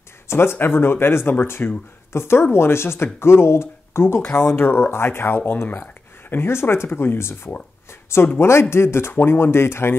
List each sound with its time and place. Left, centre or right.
0.3 s speech: left
4.2 s speech: left
4.5 s speech: left